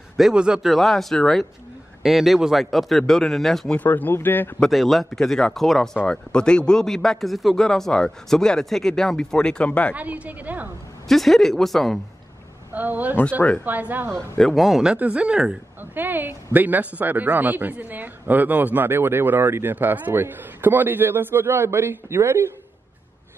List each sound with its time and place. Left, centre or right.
0.2 s speech: centre
2.0 s speech: centre
3.7 s speech: left
4.6 s speech: centre
6.0 s a man's voice: centre
9.9 s a woman's voice: right
11.1 s speech: centre
12.7 s a woman's voice: right
14.4 s speech: centre
15.8 s a woman's voice: right